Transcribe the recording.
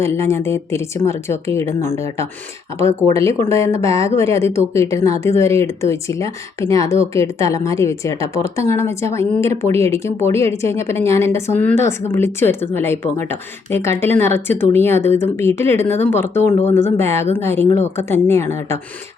എല്ലാം ഞാൻ തിരിച്ചും മറിച്ചുമൊക്കെ ഇടുന്നുണ്ട് കേട്ടോ. അപ്പോൾ കൂടലിൽ കൊണ്ടുപോയെന്ന ബാഗ് വരെ അതിൽ തൂക്കിയിട്ടിരുന്നു, അത് ഇതുവരെ എടുത്തു വെച്ചില്ല. പിന്നെ അതുമൊക്കെ എടുത്ത് അലമാരി വെച്ച് കേട്ടോ. പുറത്തെങ്ങാനും വെച്ചാൽ ഭയങ്കര പൊടിയടിക്കും. പൊടി അടിച്ച് കഴിഞ്ഞാൽ പിന്നെ ഞാൻ എന്റെ സ്വന്തം അസുഖം വിളിച്ചു വരുത്തുന്ന പോലെ ആയിപ്പോകും കേട്ടോ. കട്ടിൽ നിറച്ച് തുണിയും അതും ഇതും വീട്ടിലിടുന്നതും പുറത്ത് കൊണ്ടുപോകുന്നതും ബാഗും കാര്യങ്ങളും ഒക്കെ തന്നെയാണ് കേട്ടോ.